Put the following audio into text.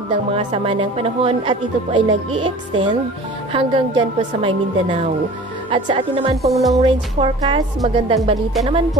Ng mga sama ng panahon at ito po ay nag-i-extend hanggang dyan po sa may Mindanao. At sa atin naman pong long range forecast, magandang balita naman po.